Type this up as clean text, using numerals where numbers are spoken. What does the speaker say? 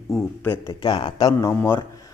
UPTK atau nomor